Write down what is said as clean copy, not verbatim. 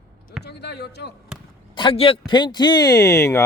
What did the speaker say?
이쪽이다, 이쪽. 타격 페인팅.